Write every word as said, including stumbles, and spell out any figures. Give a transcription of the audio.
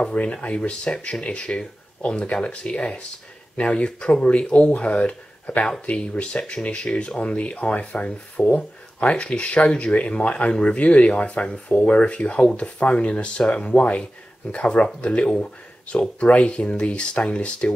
Covering a reception issue on the Galaxy S. Now you've probably all heard about the reception issues on the iPhone four. I actually showed you it in my own review of the iPhone four, where if you hold the phone in a certain way and cover up the little sort of break in the stainless steel